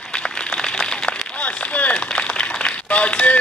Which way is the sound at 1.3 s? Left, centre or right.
Left.